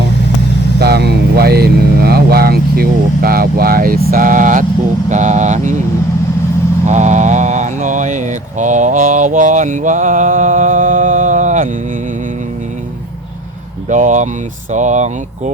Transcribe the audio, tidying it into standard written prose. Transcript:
ตั้งไว้เหนือวางคิ้วกราบไหว้สาธุการ ข้าน้อยขอวอนวาน ดอมสองกุ